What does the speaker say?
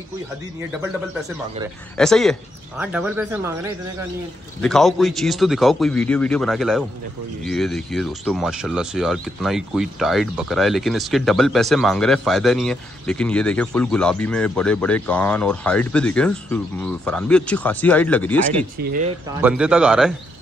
कोई हद ही नहीं है, डबल डबल पैसे मांग रहे हैं, ऐसा ही है? हाँ, डबल पैसे मांग रहे हैं, इतने का नहीं है। दिखाओ कोई चीज तो दिखाओ, कोई वीडियो वीडियो बना के लाए हो। देखो ये देखिए दोस्तों माशाल्लाह से यार कितना ही कोई टाइट बकरा है, लेकिन इसके डबल पैसे मांग रहे हैं, फायदा नहीं है। लेकिन ये देखिए फुल गुलाबी में बड़े बड़े कान और हाइट पे देखें फरहान भी अच्छी खासी हाइट लग रही है इसकी, अच्छी है, बंदे तक आ रहा है।